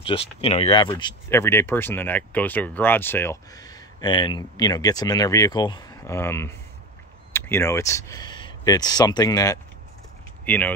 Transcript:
Just, you know, your average everyday person that goes to a garage sale and, you know, gets them in their vehicle. You know, it's something that, you know,